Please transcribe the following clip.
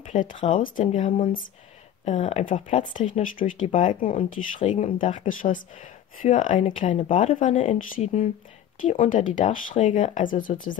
Komplett raus, denn wir haben uns einfach platztechnisch durch die Balken und die Schrägen im Dachgeschoss für eine kleine Badewanne entschieden, die unter die Dachschräge, also sozusagen.